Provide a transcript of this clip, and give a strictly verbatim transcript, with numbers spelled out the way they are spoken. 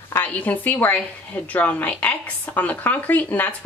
Uh, you can see where I had drawn my X on the concrete, and that's